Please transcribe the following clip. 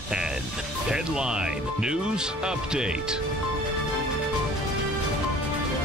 Headline News Update.